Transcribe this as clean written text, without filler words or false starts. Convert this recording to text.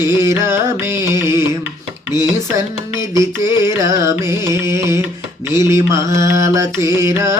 చేరామే, నీ సన్నిధి చేరామే, నీలిమాల చేరా.